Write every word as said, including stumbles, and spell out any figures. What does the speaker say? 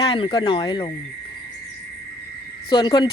ได้มันก็น้อยลง ส่วนคน